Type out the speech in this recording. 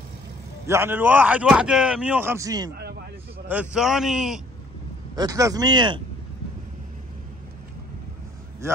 يعني الواحد وحده 150، الثاني 300.